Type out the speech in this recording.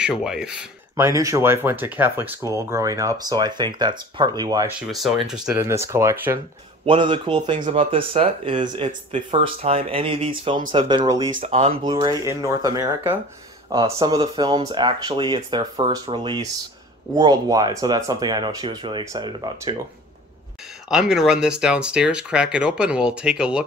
Wife. My Anusha wife went to Catholic school growing up, so I think that's partly why she was so interested in this collection. One of the cool things about this set is it's the first time any of these films have been released on Blu-ray in North America. Some of the films, actually, it's their first release worldwide, so that's something I know she was really excited about too. I'm going to run this downstairs, crack it open, and we'll take a look.